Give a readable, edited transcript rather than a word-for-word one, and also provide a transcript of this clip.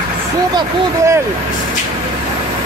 Suba tudo ele.